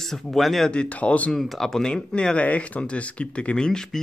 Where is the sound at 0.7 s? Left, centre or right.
Left.